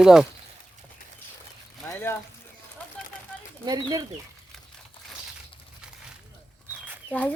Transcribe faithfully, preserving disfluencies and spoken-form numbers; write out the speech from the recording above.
দাও। মেরিলের দে।